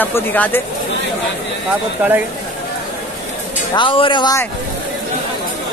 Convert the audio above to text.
आपको दिखाते बहुत कड़क है। क्या हो रहे भाई?